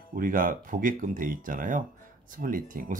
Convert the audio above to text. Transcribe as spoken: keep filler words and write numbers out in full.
우리가 보게끔 돼 있잖아요. Splitting.